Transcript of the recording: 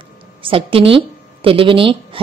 శక్తిని, తెలివిని.